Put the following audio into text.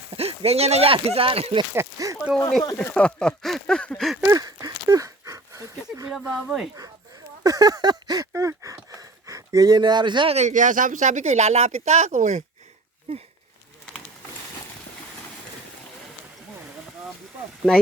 Ganyan nangyari sa akin. Tuloy ko. Ba't kasi binaba mo eh? Ganyan nangyari sa akin. Kaya sabi ko, ilalapit ako eh.